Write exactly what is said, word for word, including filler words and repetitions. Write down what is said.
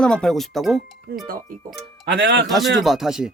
하나만 팔고 싶다고? 응, 너 이거. 아, 내가 그러면 다시 줘봐, 다시.